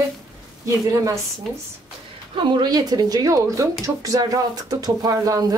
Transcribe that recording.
Yediremezsiniz. Hamuru yeterince yoğurdum. Çok güzel rahatlıkla toparlandı.